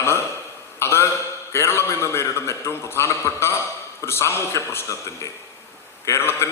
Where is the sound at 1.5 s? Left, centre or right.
Left.